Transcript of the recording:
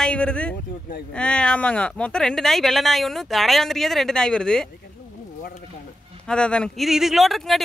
நாய் வருது. ஆமாங்க, மொத்தம் 2 நாய், வெள்ளை நாய் ஒன்று, அடையாளம் தெரியாத 2 நாய் வருது. அதான் தானுங்க. இதுகளோட இருக்குங்காட்டி.